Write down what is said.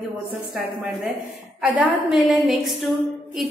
ಓದ್ಸೋಕೆ start ಮಾಡಿದೆ. ಅದಾದಮೇಲೆ next ಈ.